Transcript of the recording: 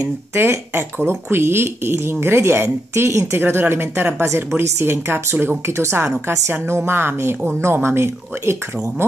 Eccolo qui, gli ingredienti: integratore alimentare a base erboristica in capsule con chitosano, cassia nomame o nomame e cromo.